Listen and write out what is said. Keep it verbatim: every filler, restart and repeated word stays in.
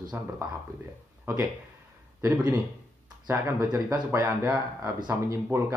Bertahap gitu ya. Oke, jadi begini, saya akan bercerita supaya Anda bisa menyimpulkan.